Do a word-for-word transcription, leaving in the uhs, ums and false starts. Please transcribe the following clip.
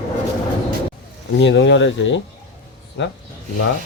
အမြင့်ဆုံးရောက်တဲ့အချိန်နော်ဒီမှာ။